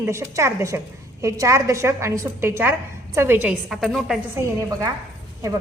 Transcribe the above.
दशक, 4 दशक, हे 4 दशक आणि सुट्टे 4, 44. आता नोटांच्या साह्याने बघा, हे बघा.